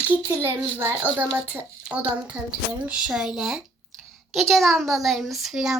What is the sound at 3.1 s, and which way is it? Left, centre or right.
A child's voice, centre.